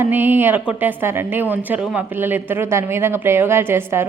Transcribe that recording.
అన్నీ ఎరగొట్టేస్తారండి, ఉంచరు మా పిల్లలు ఇద్దరు. దాని మీద ప్రయోగాలు చేస్తారు.